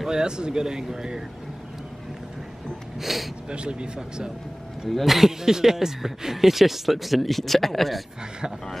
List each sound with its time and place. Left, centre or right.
0.0 s speech: right
3.0 s speech: centre
3.4 s speech: right
5.0 s speech: centre
5.4 s speech: centre